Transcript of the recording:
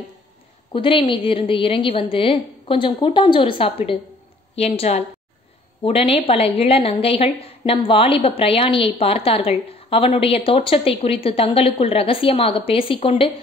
குதிரை மீதிருந்து இறங்கி வந்து கொஞ்சம் கூட்டாஞ்சோறு சாப்பிடு என்றாள். உடனே பல இள நங்கைகள் நம் வாலிப பிரயாணியை பார்த்தார்கள். அவனுடைய தோற்றத்தை குறித்து தங்களுக்குள் ரகசியமாக பேசிக்கொண்டு